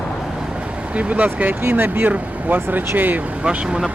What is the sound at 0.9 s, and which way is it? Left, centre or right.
Speech, right.